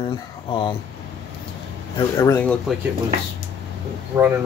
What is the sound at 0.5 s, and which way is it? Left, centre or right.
Speech, centre.